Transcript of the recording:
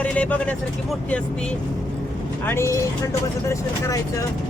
लय बघण्यासारखी मोठी असती आणि खंडोबाचं दर्शन करायचं.